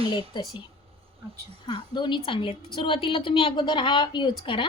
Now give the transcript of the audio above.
चांगले आहेत तसे. अच्छा. हां, दोन्ही चांगले आहेत. सुरुवातीला तुम्ही अगोदर हा यूज करा.